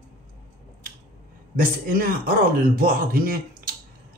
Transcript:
بس أنا أرى للبعض هنا.